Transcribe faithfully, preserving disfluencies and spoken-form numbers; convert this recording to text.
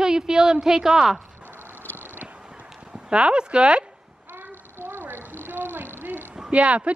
Till you feel him take off. That was good. Arms forward. She's going like this. Yeah, put